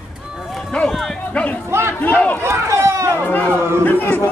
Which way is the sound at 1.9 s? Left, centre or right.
Left.